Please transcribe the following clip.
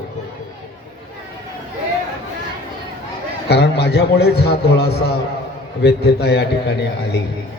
कारण माझ्यामुळेच हा थोडासा व्यत्यता या ठिकाणी आली.